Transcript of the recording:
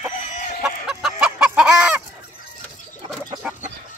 (no speech)